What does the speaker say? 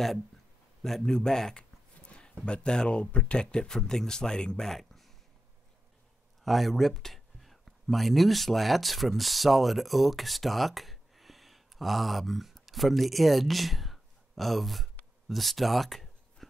That new back, but that'll protect it from things sliding back. I ripped my new slats from solid oak stock from the edge of the stock.